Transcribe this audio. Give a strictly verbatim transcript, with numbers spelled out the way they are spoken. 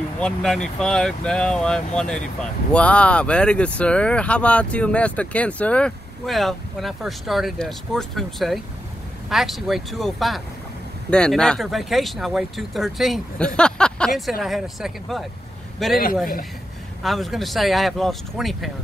one ninety-five, now I'm one eighty-five. Wow, very good, sir. How about you, Master Ken, sir? Well, when I first started uh, Sports Poomsae, I actually weighed two oh five. and Then, uh, after vacation, I weighed two thirteen. Ken said I had a second butt. But anyway, I was gonna say I have lost twenty pounds.